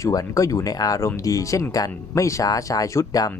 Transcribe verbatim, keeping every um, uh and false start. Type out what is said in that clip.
ฉวนก็อยู่ในอารมณ์ดีเช่นกัน ไม่ช้าชายชุดดำ